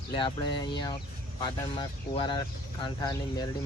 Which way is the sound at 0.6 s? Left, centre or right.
Centre.